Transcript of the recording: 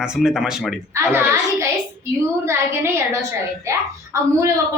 ನಾನು ಸುಮ್ಮನೆ ತಮಾಷೆ ಮಾಡಿದ್ದು ಅಲ್ವಾ guys? ಅದಾಗಿ ಗೈಸ್, ಇವ್ರದ್ದಾಗೇನೆ 2 ವರ್ಷ ಆಗೈತೆ. ಆ ಮೂಲೆ.